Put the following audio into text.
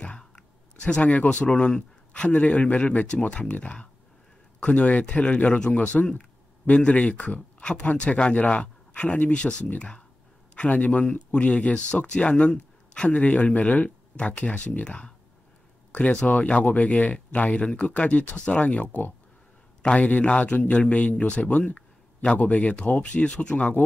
세상의 것으로는 하늘의 열매를 맺지 못합니다. 그녀의 태를 열어준 것은 맨드레이크, 합환채가 아니라 하나님이셨습니다. 하나님은 우리에게 썩지 않는 하늘의 열매를 낳게 하십니다. 그래서 야곱에게 라헬은 끝까지 첫사랑이었고 라헬이 낳아준 열매인 요셉은 야곱에게 더없이 소중하고